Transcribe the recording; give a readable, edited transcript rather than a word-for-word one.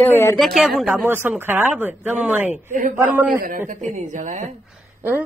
देखे भुंडा मौसम खराब जम्मा ही। पर मन कति नहीं जला है।